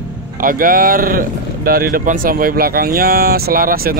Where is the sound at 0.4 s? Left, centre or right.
Right.